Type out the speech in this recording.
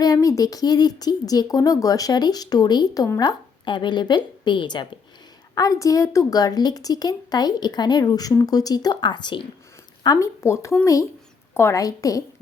আমি দেখিয়ে দিচ্ছি, যে কোনো গ্রসারি স্টোরেই তোমরা অ্যাভেলেবেল পেয়ে যাবে। আর যেহেতু গার্লিক চিকেন, তাই এখানে রসুন কুচি তো আছেই। আমি প্রথমেই কড়াইতে